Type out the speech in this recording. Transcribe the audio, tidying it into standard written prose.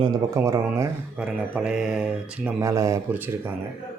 இந்த பக்கம் வரவங்க பாருங்கள், பழைய சின்ன மேலே பொறிச்சிருக்காங்க.